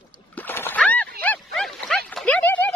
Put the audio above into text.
เดี๋ยวเดี๋ยวเดี๋ยว